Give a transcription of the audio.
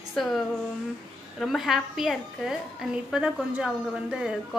So ரொம்ப ஹாப்பியாக இருக்குது. அண்ட் இப்போ தான் கொஞ்சம் அவங்க வந்து.